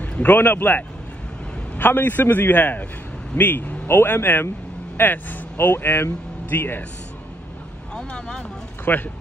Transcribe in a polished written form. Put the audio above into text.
Growing up black, how many siblings do you have? Me, OMM, S, OMDS. Oh, my mama. Question.